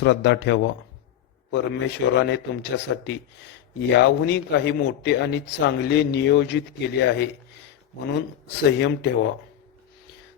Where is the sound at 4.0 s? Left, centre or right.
Left.